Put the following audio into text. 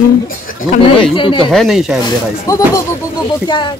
YouTube है, YouTube तो है नहीं शायद मेरा इसमें। वो क्या?